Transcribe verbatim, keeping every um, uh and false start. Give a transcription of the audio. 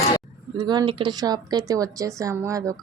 ఇదిగోండి, ఇక్కడ షాప్కి అయితే వచ్చేసాము. అదొక.